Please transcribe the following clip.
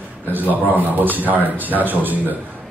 可能是 LeBron 啊或其他人、其他球星的。